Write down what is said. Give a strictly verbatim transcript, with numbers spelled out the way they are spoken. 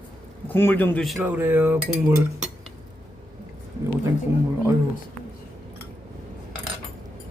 국물 좀 드시라 그래요. 국물. 오뎅 국물. 아유.